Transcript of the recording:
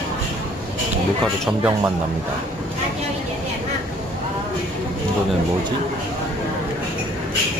밀가루 전병맛 납니다. 이거는 뭐지?